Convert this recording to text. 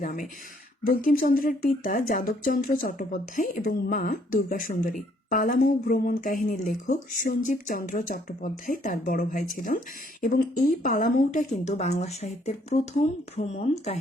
গ্রামে। বঙ্কিমচন্দ্রের পিতা যাদবচন্দ্র চট্টোপাধ্যায় এবং মা দুর্গা সুন্দরী। পালামৌ ভ্রমণ কাহিনীর লেখক সঞ্জীব চন্দ্র চট্টোপাধ্যায় তার বড় ভাই ছিলেন এবং এই পালামৌটা কিন্তু বাংলা সাহিত্যের প্রথম ভ্রমণ কাহিনী।